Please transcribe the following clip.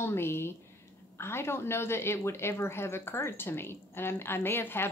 Me, I don't know that it would ever have occurred to me. And I may have had